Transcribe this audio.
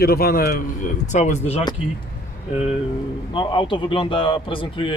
Kierowane całe zderzaki. No, auto wygląda, prezentuje.